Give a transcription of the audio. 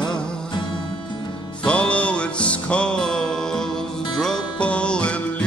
Follow its cause, drop all.